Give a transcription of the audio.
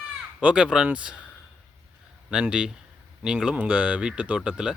Okay friends, நன்றி. நீங்களும் உங்கள் வீட்டு தோட்டத்தில்.